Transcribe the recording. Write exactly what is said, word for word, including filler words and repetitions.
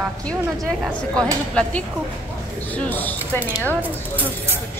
Aquí uno llega, se coge su platico, sus tenedores, sus cucharas.